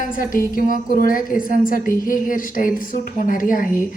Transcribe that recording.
साठी किंवा कुरळ्या केसांसाठी ही हेअरस्टाईल सूट होणारी आहे.